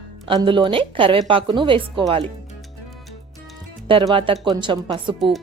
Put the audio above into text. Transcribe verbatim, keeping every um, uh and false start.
అందులోనే కరివేపాకును వేసుకోవాలి. తర్వాత కొంచెం పసుపు.